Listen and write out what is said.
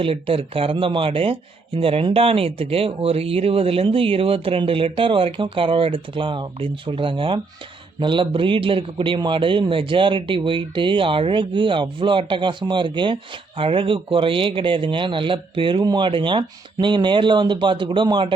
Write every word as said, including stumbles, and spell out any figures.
Litre கறந்த மாடு. இந்த ரெண்டாணியத்துக்கு ஒரு இருபதுலேருந்து இருபத்தி ரெண்டு லிட்டர் வரைக்கும் கறவை எடுத்துக்கலாம் அப்படின்னு சொல்கிறாங்க. நல்ல ப்ரீடில் இருக்கக்கூடிய மாடு, மெஜாரிட்டி ஒயிட்டு, அழகு அவ்வளோ அட்டகாசமாக இருக்குது. அழகு குறையே கிடையாதுங்க. நல்ல பெருமாடுங்க. நீங்கள் நேரில் வந்து பார்த்து கூட மாட்டை.